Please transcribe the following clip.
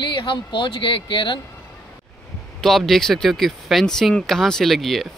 हम पहुंच गए केरन। तो आप देख सकते हो कि फेंसिंग कहाँ से लगी है।